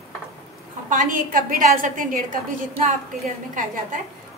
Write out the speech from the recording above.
आप पानी 1 कप भी डाल सकते हैं, 1.5 कप भी, जितना आपके घर में खाया जाता है।